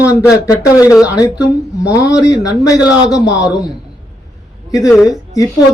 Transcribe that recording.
வந்த கெட்டவைகள் அனைத்தும் மாறி நன்மைகளாக மாறும். இது இப்போது.